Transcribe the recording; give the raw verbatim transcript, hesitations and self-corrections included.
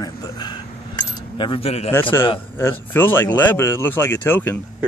But every bit of that. That's a. That feels like lead, but it looks like a token.